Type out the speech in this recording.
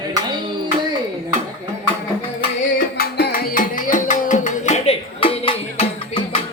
நடக்க நடக்கவே மன்னா இடையல்லோ. இனி நம்பி.